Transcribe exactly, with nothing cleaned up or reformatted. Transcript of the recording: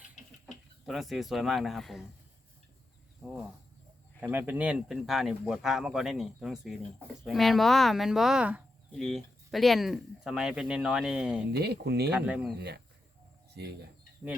ตัวหนังสือสวยมากนะครับผม โอ้แต่แม่เป็นเน่นเป็นพระนี่บวชพระมาก่อนได้นี่ตัวหนังสือนี่สวยงาม แมนบ่แมนบ่ อีหลี ไปเรียน สมัยเป็นเนนน้อยนี่ นี่คุณนี้ คัดลายมือ เนี่ยชื่อกัน เน